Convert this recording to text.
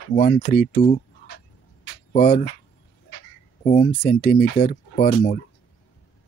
132 per ohm centimeter per mole.